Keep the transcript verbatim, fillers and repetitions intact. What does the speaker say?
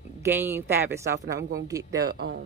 Gain fabric softener. I'm gonna get the um.